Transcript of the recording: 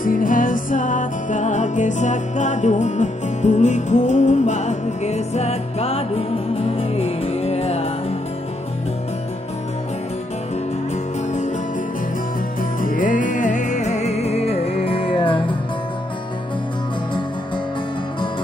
Yksin hän saattaa kesäkadun, tuli kuuman kesäkadun. Yeah. Yeah.